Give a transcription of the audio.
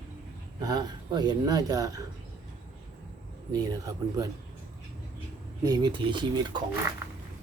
นะฮะก็เห็นน่าจะ นี่นะครับเพื่อนๆ นี่วิถีชีวิตของ